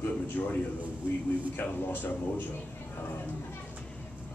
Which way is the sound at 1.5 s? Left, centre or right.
Left.